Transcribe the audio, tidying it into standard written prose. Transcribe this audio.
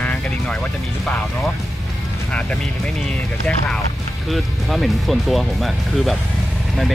านกันอีกหน่อยว่าจะมีหรือเปล่าเนาะ อาจจะมีหรือไม่มีเดี๋ยวแจ้งข่าว คือความเห็นส่วนตัวผมอะคือแบบ มันเป็น